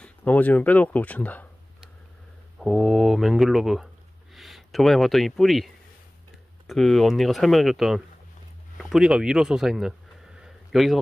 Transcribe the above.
넘어지면 빼도 박도 못 친다. 오, 맹그로브. 저번에 봤던 이 뿌리, 그 언니가 설명해줬던 뿌리가 위로 솟아있는, 여기서.